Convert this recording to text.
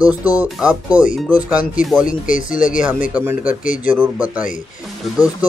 दोस्तों आपको इमरोज खान की बॉलिंग कैसी लगी हमें कमेंट करके ज़रूर बताएं। तो दोस्तों।